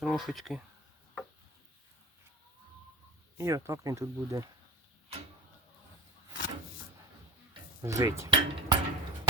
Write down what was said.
Трошечки. І отак він тут буде жити.